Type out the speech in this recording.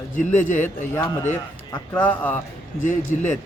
जिल्हे जे आहेत यामध्ये 11 जे जिल्हे आहेत.